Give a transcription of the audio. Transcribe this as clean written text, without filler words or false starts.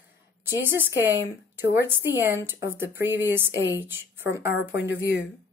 Jesus came towards the end of the previous age from our point of view.